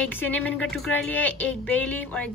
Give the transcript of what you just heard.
एक सिनेमन का टुकड़ा लिया है, एक बे लीफ और एक।